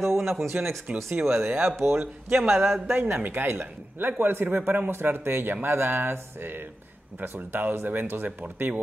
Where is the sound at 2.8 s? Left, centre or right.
Right.